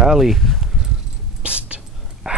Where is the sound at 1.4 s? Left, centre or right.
Right.